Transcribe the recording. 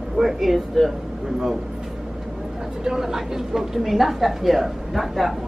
Where is the remote? I said, don't look like it's broke to me. Not that, yeah, not that one.